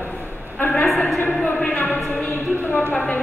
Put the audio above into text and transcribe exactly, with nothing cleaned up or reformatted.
Aș vrea să încep prin a mulțumi tuturor partenerilor.